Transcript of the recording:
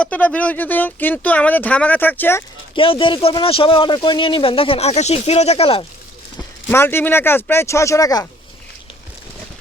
প্রত্যেকটা ভিডিও কিন্তু আমাদের ধামাকা থাকছে, কেউ দেরি করবে না, সবাই অর্ডার করে নিয়ে নেবেন। দেখেন আকাশিক ফিরোজা কালার, মাল্টিমিনা কাজ, প্রায় 600 টাকা।